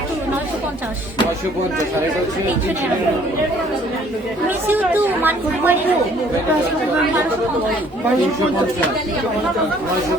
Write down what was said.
950। 950। আর এটা হচ্ছে 399। Miss you two, মানে 1250। 350, 900।